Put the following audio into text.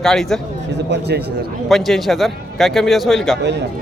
काळीचं? तिचं 85,000. 85,000. काय कमी जास्त होईल का? होईल ना.